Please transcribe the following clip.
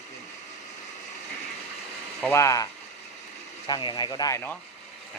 เพราะว่า ช่างยังไงก็ได้เนาะ